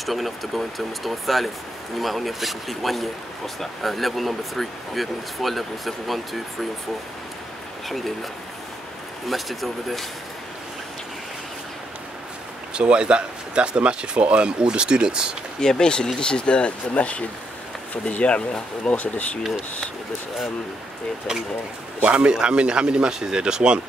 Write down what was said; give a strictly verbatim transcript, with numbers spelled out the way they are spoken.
Strong enough to go into Mustawa Thalith, then you might only have to complete one year. What's that? Uh, level number three. You have me? There's four levels, level one, two, three and four. Alhamdulillah. The masjid's over there. So what is that? That's the masjid for um, all the students? Yeah, basically this is the, the masjid for the Jamia, where most of the students this, um, they attend here. Well, how many, how many, how many masjids there? Just one?